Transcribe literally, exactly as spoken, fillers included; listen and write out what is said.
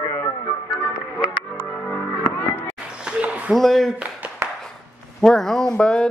Luke, we're home, bud.